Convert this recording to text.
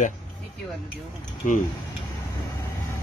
नीचे वालं देऊ. हम्म.